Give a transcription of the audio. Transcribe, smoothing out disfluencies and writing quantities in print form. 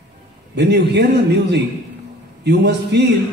When you hear the music, you must feel.